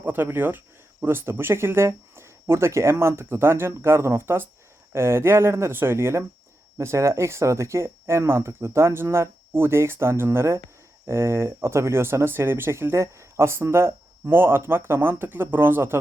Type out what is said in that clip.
Atabiliyor. Burası da bu şekilde. Buradaki en mantıklı dungeon Garden of Dust. Diğerlerinde de söyleyelim. Mesela ekstradaki en mantıklı dungeonlar UDX dungeonları atabiliyorsanız seri bir şekilde. Aslında Mo atmak da mantıklı. Bronz.